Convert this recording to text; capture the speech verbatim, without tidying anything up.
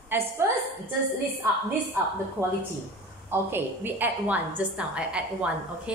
As first, just list up, list up the quality. Okay, we add one just now. I add one, okay.